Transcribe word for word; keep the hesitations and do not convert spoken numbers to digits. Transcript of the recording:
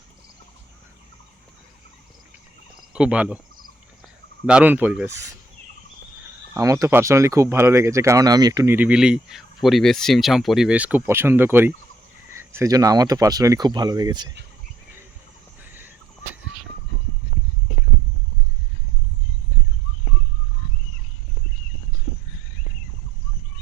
খুব ভালো, দারুণ পরিবেশ। আমার তো পার্সোনালি খুব ভালো লেগেছে, কারণ আমি একটু নিরিবিলি পরিবেশ, ছিমছাম পরিবেশ খুব পছন্দ করি, সেই জন্য আমার তো পার্সোনালি খুব ভালো লেগেছে।